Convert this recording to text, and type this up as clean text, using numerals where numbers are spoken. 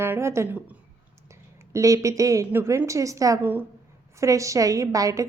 అతను. లేపితే నువ్వేం చేస్తావు? ఫ్రెష్ అయ్యి బయటకు.